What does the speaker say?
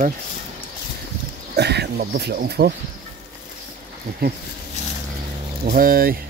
ننظف له أنفه. وهاي.